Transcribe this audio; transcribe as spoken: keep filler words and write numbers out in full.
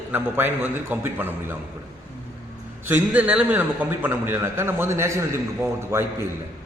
நம்ம பையனுக்கு வந்து கம்பீட் பண்ண முடியல அவங்க கூட. ஸோ இந்த நிலைமையில நம்ம கம்பீட் பண்ண முடியலனாக்கா நம்ம வந்து நேஷனல் டீமுக்கு போகிறதுக்கு வாய்ப்பே இல்லை.